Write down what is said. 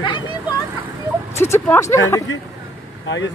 मैं नहीं पहुंच सकती हूँ। छिची पहुंचने वाली। आगे।